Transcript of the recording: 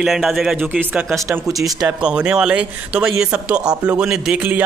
Land आ जाएगा, जो कि इसका कस्टम कुछ इस टाइप का होने वाला है। तो भाई ये सब तो आप लोगों ने देख लिया।